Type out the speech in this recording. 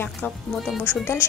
1 cup মতো মসুর ডাল।